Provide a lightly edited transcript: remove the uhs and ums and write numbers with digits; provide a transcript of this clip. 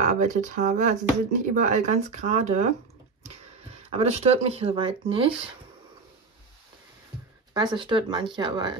Gearbeitet habe. Also sie sind nicht überall ganz gerade. Aber das stört mich soweit nicht. Ich weiß, das stört manche, aber